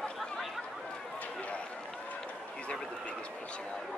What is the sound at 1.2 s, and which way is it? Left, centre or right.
Run, left.